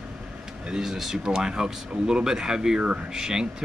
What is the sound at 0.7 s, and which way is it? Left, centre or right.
Speech, centre.